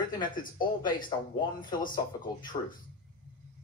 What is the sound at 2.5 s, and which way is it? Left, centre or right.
Speech, centre.